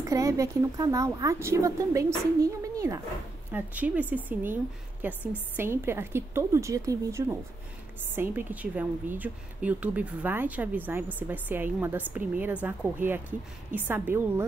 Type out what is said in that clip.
Inscreve aqui no canal, ativa também o sininho, menina. Ativa esse sininho, que assim sempre, aqui todo dia tem vídeo novo. Sempre que tiver um vídeo, o YouTube vai te avisar e você vai ser aí uma das primeiras a correr aqui e saber o